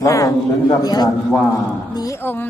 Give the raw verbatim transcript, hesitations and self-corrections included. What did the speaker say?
พระองค์ถึงกับตรัสว่า นี้องค์